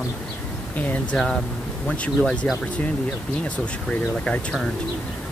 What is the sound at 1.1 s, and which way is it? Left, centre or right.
Speech, centre.